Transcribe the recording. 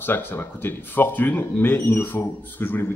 Ça que ça va coûter des fortunes, mais il ne faut, ce que je voulais vous